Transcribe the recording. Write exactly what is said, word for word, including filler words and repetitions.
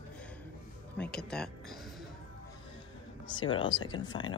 I might get that. See what else I can find.